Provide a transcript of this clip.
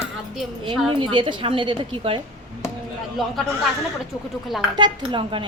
হাত দিয়ে। এমনি এমনি দিয়ে তো সামনে দিয়ে তো কি করে। লঙ্কা টঙ্কা আছে না, পরে চোখে টোখে লাগায়। ধ্যাৎ, লঙ্কা নেই।